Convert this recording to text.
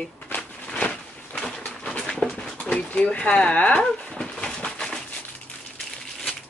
We do have